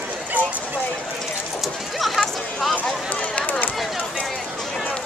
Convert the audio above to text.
We don't have some problems.